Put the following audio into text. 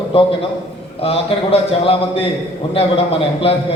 Token. అక్కడ కూడా చాలామంది ఉన్నా కూడా మన ఎంప్లాయీస్.